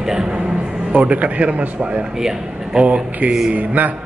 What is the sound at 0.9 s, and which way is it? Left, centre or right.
Speech, right.